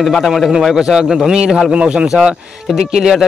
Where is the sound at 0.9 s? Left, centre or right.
Centre.